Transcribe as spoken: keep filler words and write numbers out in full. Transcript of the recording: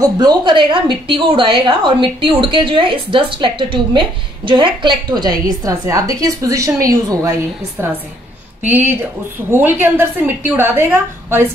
वो ब्लो करेगा, मिट्टी को उड़ाएगा और मिट्टी उड़ के जो है इस dust collector tube में जो है कलेक्ट हो जाएगी इस तरह से। आप देखिए इस पोजीशन में यूज होगा ये इस तरह से, तो ये उस होल के अंदर से मिट्टी उड़ा देगा और इस।